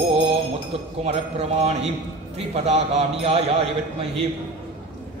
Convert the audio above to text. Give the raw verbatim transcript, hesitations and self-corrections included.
ஓம் முத்துக்குமரப்பெருமானி ஸ்ரீபதாகாமியாய வித்மஹி.